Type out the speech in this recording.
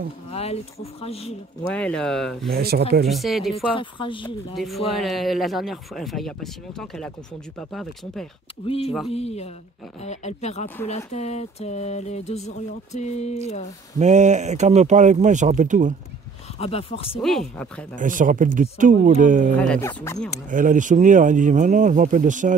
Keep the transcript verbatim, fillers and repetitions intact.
Ah, elle est trop fragile. Ouais, elle, euh, Mais elle se rappelle. Hein. Elle Tu sais, des fois, est très fragile, là, elle des fois, est- la, la dernière fois, enfin, il n'y a pas si longtemps qu'elle a confondu papa avec son père. Oui, Tu vois. oui. euh, elle, elle perd un peu la tête, elle est désorientée. euh. Mais quand elle me parle avec moi, elle se rappelle tout. Hein. Ah bah forcément. Oui, après, bah, Elle se rappelle de tout. Ça revient. Le... Après, elle a des souvenirs. Ouais. Elle a des souvenirs. Elle dit, mais non, je me rappelle de ça.